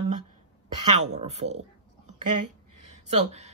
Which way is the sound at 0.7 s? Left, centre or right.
Right.